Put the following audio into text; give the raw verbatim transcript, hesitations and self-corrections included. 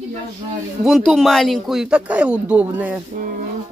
Вон ту маленькую, такая удобная.